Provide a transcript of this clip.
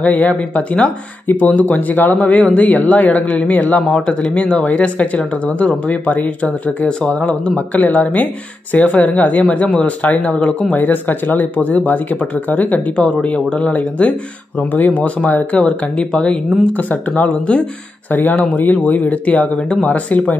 ஏன் அப்படின்னு பார்த்தீங்கன்னா இப்போ வந்து கொஞ்ச காலமாகவே வந்து எல்லா இடங்களிலுமே எல்லா மாவட்டத்திலையுமே இந்த வைரஸ் காய்ச்சல்ன்றது வந்து ரொம்பவே பரவிட்டு வந்துட்டு இருக்கு. ஸோ அதனால் வந்து மக்கள் எல்லாருமே சேஃபாக இருங்க. அதே மாதிரி தான் முதல்வர் ஸ்டாலின் அவர்களுக்கும் வைரஸ் காய்ச்சலால் இப்போது பாதிக்கப்பட்டிருக்காரு. கண்டிப்பாக அவருடைய உடல்நிலை வந்து ரொம்பவே மோசமாக இருக்குது. அவர் கண்டிப்பாக இன்னும் சற்று நாள் வந்து சரியான முறையில் ஓய்வு எடுத்தே ஆக வேண்டும். அரசியல் பயணம்.